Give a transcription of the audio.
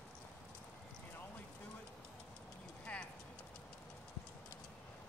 And only do it when you have to.